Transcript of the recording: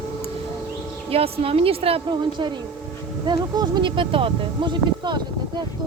Ясно, а мені ж треба про гончарів. Де ж у кого ж мені питати? Може, підкажете, де хто?